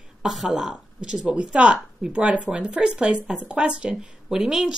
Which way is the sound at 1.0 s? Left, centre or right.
Centre.